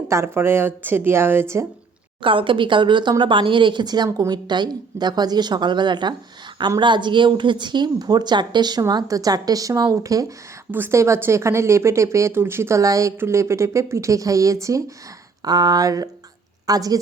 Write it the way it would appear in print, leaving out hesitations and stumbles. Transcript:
তারপরে হচ্ছে দেওয়া হয়েছে। কালকে বিকালবেলা তো আমরা বানিয়ে রেখেছিলাম কুমিরটাই। দেখো আজকে সকালবেলাটা আমরা আজকে উঠেছি ভোর 4টের সময়। তো 4টের সময় উঠে বুঝতেই পারছো এখানে লেপে টেপে তুলসীতলায় একটু লেপে টেপে পিঠে খাইয়েছি। আর আজকে।